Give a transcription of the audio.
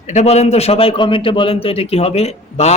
এটা বলেন তো সবাই কমেন্টে বলেন তো এটা কি হবে? বা।